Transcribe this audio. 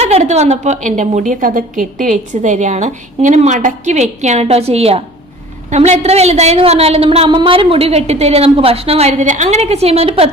അടുത്ത് വന്നപ്പോൾ എന്റെ മുടിയൊക്കെ അത് കെട്ടി വെച്ച് തരികയാണ്. ഇങ്ങനെ മടക്കി വെക്കുകയാണ് കേട്ടോ ചെയ്യുക. നമ്മൾ എത്ര വലുതായെന്ന് പറഞ്ഞാലും നമ്മുടെ അമ്മമാർ മുടി കെട്ടിത്തരിക, നമുക്ക് ഭക്ഷണം വാരി തരിക, അങ്ങനെയൊക്കെ ചെയ്യുമ്പോൾ ഒരു